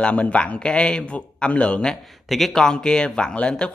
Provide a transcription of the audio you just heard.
Là mình vặn cái âm lượng á, thì cái con kia vặn lên tới.